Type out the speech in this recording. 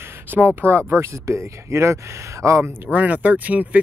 Small prop versus big, you know. Running a 1350.